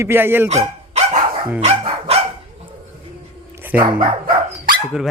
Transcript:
PIL তো। Same. শুকুর।